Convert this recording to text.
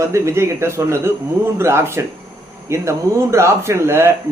வந்து விஜய் கிட்ட சொன்னது 3 ஆப்ஷன். இந்த 3 ஆப்ஷன்ல